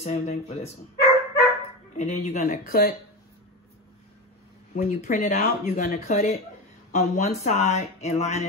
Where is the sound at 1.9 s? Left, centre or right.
Left.